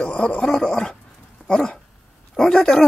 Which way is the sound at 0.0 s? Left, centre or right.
Centre.